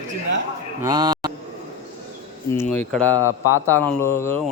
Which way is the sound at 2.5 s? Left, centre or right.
Centre.